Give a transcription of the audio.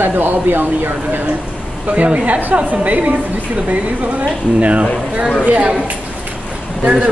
They'll all be on the yard together. But yeah, we hatched out some babies. Did you see the babies over there? No. Yeah. They're the